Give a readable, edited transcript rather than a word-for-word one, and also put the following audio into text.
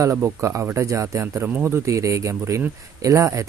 බොක්ක අවට ජාත්‍යන්තර මුහුදු තීරයේ ගැඹුරින් එලා ඇති.